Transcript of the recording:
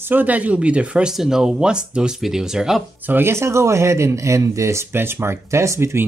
so that you'll be the first to know once those videos are up. So I guess I'll go ahead and end this benchmark test between